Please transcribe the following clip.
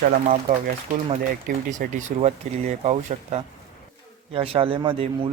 शाळा मापगाव या स्कूलमध्ये ॲक्टिव्हिटीसाठी सुरुवात केलेली आहे. पाहू शकता, या शाळेमध्ये मुलं.